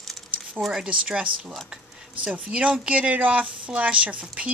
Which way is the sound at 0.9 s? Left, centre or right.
Centre.